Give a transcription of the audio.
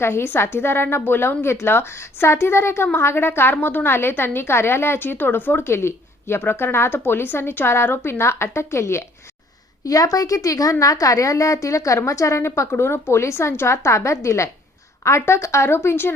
काही साथीदारांना बोलावून घेतलं. साथीदार एका महागड्या कारमधून आले. त्यांनी कार्यालयाची तोडफोड केली. या प्रकरणात पोलिसांनी 4 आरोपींना अटक केली आहे. यापैकी तिघांना कार्यालयातील कर्मचाऱ्यांनी पकडून पोलिसांच्या ताब्यात दिलंय. अटक आरोपींची.